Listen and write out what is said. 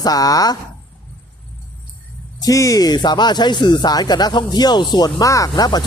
ษา ที่สามารถใช้สื่อสารกับนักท่องเที่ยวส่วนมากณปัจจุ